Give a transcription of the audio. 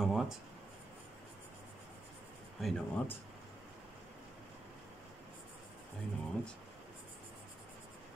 نواة، هاي نواة، هاي نواة.